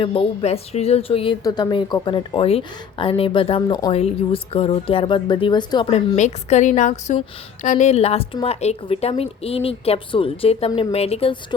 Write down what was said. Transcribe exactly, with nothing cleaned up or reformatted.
બહુ best result જોઈએ તો તમે કોકોનટ ઓઇલ અને બદામનો ઓઇલ યુઝ કરો. ત્યારબાદ બધી વસ્તુ આપણે મિક્સ કરી નાખશું અને લાસ્ટમાં એક વિટામિન ઈની કેપ્સ્યુલ, જે તમને મેડિકલ સ્ટોર.